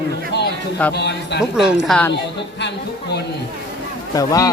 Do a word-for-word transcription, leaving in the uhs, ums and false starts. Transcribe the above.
ครับทุกโรงทาน ทุกท่านทุกคน แต่ว่า